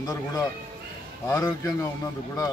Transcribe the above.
అందరూ కూడా ఆరోగ్యంగా ఉన్నందుకు కూడా.